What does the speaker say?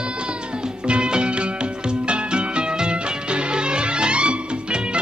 (no speech)